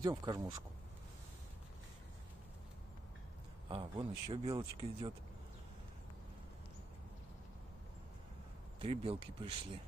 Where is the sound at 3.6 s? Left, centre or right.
Right.